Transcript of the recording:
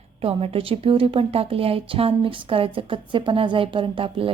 टोमॅटोची प्युरी पण टाकली आहे. छान मिक्स करायचं, कच्चेपणा जाईपर्यंत आपल्याला.